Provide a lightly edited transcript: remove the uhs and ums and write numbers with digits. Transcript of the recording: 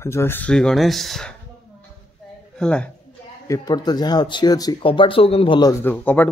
ଜୟ ଶ୍ରୀ ଗଣେଶ। ହେଲା, ଏପଟେ ତ ଯାହା ଅଛି ଅଛି, କବାଟ ସବୁ କିନ୍ତୁ ଭଲ ଅଛି। ଦେଖ କବାଟ।